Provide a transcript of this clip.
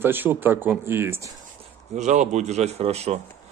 Точил, так он и есть. Жало будет держать хорошо.